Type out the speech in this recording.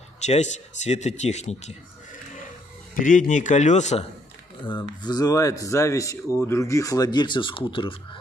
Часть светотехники. Передние колеса вызывают зависть у других владельцев скутеров.